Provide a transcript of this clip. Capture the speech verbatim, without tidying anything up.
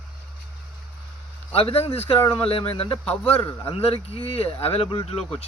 ఆ విధంగా తీసుకురావడం వల్ల ఏమైందంటే పవర్ అందరికీ అవైలబిలిటీలోకి వచ్చింది.